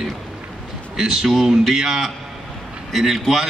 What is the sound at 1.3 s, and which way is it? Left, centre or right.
A man's voice, centre.